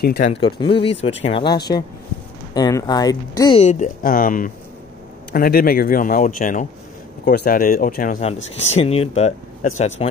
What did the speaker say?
Teen Titans Go to the Movies, which came out last year. And I did make a review on my old channel. Of course, that is old channel is now discontinued, but that's besides the point.